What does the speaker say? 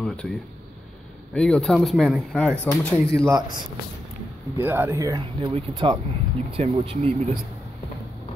It to you. There you go, Thomas Manning. All right, so I'm gonna change these locks. Get out of here. Then we can talk. You can tell me what you need me to.